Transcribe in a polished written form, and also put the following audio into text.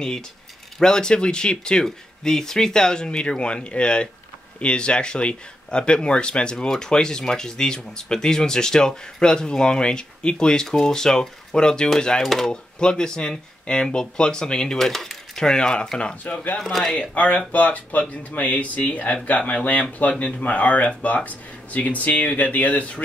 Neat. Relatively cheap too. The 3,000 meter one is actually a bit more expensive, about twice as much as these ones, but these ones are still relatively long range, equally as cool. So what I'll do is I will plug this in and we'll plug something into it, turn it on, off and on. So I've got my RF box plugged into my AC. I've got my lamp plugged into my RF box. So you can see we've got the other three.